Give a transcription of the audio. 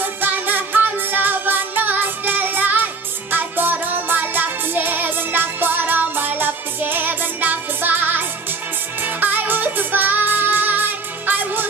I know how to love, I know I stay alive. I've got all my life to live, and I've got all my love to give, and I'll survive. I will survive. I will.